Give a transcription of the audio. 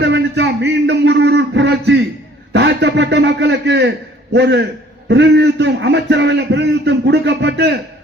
மீண்டும் ஒரு புரட்சி, தாழ்த்தப்பட்ட மக்களுக்கு ஒரு பிரதிநிதித்துவம், அமைச்சரவையில் பிரதிநிதித்துவம் கொடுக்கப்பட்டு.